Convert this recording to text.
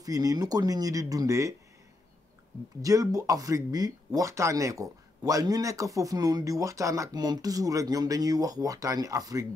Fii nii nu ko nit ñi di dundee, jël bu Afrique bi waxtaanee ko, waaye ñu nekk foofu noonu di waxtaan ak moom toujours rek, ñoom dañuy wax waxtaani Afrique.